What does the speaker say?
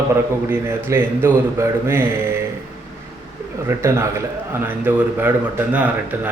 பறக்கக்கூடிய நேரத்தில் எந்த ஒரு பேர்டுமே ரிட்டன் ஆகலை. ஆனால் இந்த ஒரு பேர்டு மட்டும்தான் ரிட்டன்.